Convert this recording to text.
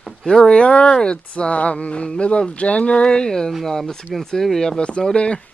Here we are. It's middle of January in Michigan City. We have a snow day.